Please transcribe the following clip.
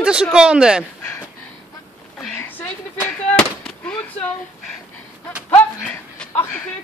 20 seconden. 47. Goed zo. Hup. 48.